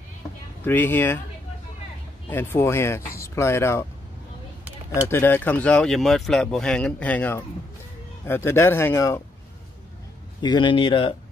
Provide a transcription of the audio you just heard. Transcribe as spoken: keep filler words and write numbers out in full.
Three here and four here. Just pry it out. After that comes out, your mud flap will hang hang out. After that hang out, you're gonna need a.